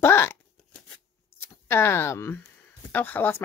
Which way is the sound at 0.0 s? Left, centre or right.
Left.